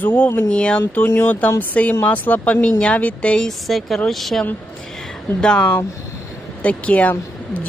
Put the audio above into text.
Зовні Антоніо там все і масло поміняв, і те, і все. Коротше, да, таке.